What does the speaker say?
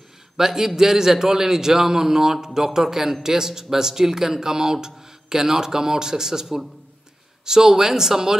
But if there is at all any germ or not, doctor can test, but still can come out, cannot come out successful. So when somebody